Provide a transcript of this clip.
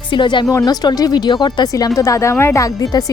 ছিল যে আমি অন্য স্টলটির ভিডিও করতেছিলাম, তো দাদা আমার ডাক দিতেছিল।